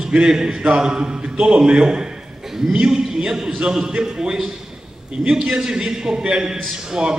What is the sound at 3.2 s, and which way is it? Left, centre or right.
A man's voice, centre.